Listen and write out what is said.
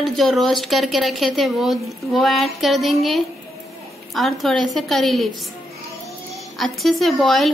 जो रोस्ट करके रखे थे वो ऐड कर देंगे और थोड़े से करी लीव्स। अच्छे से बॉईल।